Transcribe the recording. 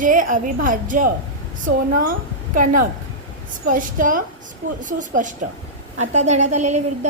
अविभाज्य, सोनं कनक, स्पष्ट सुस्पष्ट. आता धड्यात आलेले विरुद्ध.